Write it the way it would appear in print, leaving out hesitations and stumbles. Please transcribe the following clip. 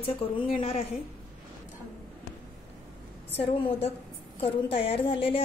करून घेणार आहे. सर्व मोदक करून तयार झालेले.